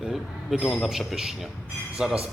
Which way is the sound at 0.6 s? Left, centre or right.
Centre.